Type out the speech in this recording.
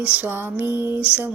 Swami.